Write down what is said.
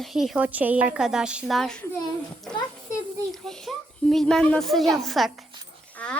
Hihoçe'yi arkadaşlar. Bak şimdi hoca. Bilmem nasıl yapsak.